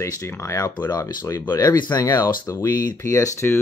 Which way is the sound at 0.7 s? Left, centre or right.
Left.